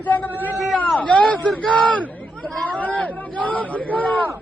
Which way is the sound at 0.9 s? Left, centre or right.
Left.